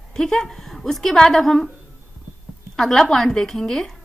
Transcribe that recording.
ठीक है, उसके बाद अब हम अगला पॉइंट देखेंगे।